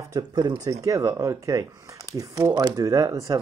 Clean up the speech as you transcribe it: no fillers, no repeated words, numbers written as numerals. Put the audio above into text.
To put them together. Okay, before I do that, let's have